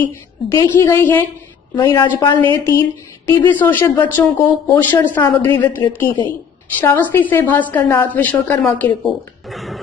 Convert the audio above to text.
देखी गई है। वहीं राज्यपाल ने 3 टीबी शोषित बच्चों को पोषण सामग्री वितरित की गई। श्रावस्ती से भास्कर नाथ विश्वकर्मा की रिपोर्ट।